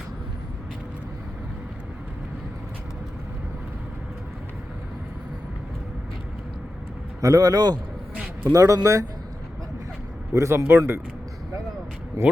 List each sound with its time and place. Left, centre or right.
7.2 s a man's voice: right
8.5 s a man's voice: right
10.3 s speech: right
12.2 s a man's voice: right